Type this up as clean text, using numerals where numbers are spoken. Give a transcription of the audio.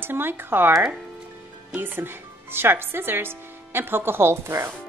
To my car, use some sharp scissors and poke a hole through.